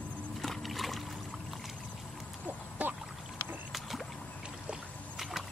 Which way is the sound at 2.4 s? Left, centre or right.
Right.